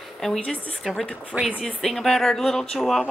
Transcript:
And we just discovered the craziest thing about our little Chihuahua.